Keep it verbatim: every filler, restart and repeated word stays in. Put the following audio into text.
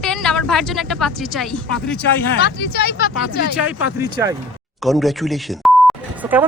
আমার ভাইয়ের জন্য একটা পাত্রী চাই। পাত্রী চাই, হ্যাঁ। পাত্রী চাই, পাত্রী চাই, পাত্রী চাই। কনগ্রাচুলেশন। তো কেমন?